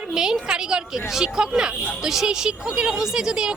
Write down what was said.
Main কারিগরকে শিক্ষক না, তো সেই শিক্ষকের অবস্থায় যদি এরকম।